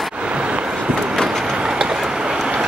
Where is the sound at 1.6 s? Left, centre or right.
Centre.